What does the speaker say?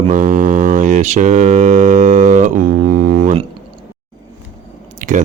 മാ യശാഊൻ.